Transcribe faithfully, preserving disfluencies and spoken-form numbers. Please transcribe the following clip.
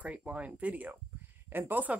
Crate Wine video. And both of